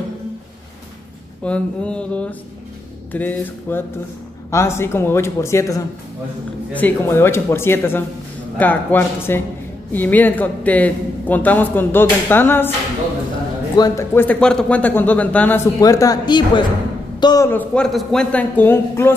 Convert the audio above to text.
1, 2, 3, 4. Ah, sí, como de 8 por 7 son. 8 por 7. Sí, como de 8 por 7 son. Cada cuarto, sí. Y miren, te contamos con dos ventanas. Dos ventanas. Este cuarto cuenta con dos ventanas, su puerta. Y pues todos los cuartos cuentan con un closet.